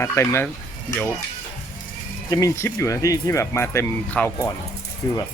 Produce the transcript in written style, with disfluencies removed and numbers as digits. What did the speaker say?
เต็มนะเดี๋ยว จะมีคลิปอยู่นะที่แบบมาเต็มคราวก่อนคือแบบ